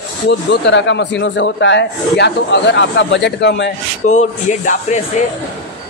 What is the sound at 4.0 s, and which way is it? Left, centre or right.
Speech, left.